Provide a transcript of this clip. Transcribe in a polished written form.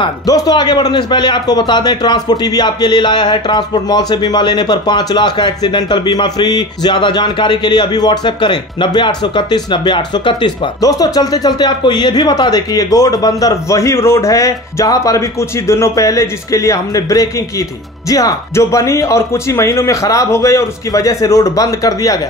दोस्तों आगे बढ़ने से पहले आपको बता दें, ट्रांसपोर्ट टीवी आपके लिए लाया है ट्रांसपोर्ट मॉल से बीमा लेने पर 5 लाख का एक्सीडेंटल बीमा फ्री। ज्यादा जानकारी के लिए अभी व्हाट्सएप करें 90831 90831 पर। दोस्तों चलते चलते आपको ये भी बता दें कि ये घोड़बंदर वही रोड है जहां पर भी कुछ ही दिनों पहले जिसके लिए हमने ब्रेकिंग की थी। जी हाँ, जो बनी और कुछ ही महीनों में खराब हो गई और उसकी वजह से रोड बंद कर दिया गया।